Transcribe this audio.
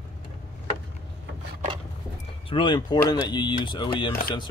It's really important that you use OEM sensor.